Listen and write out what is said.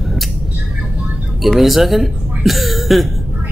Give me a second.